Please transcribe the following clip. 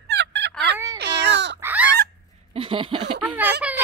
아니에요.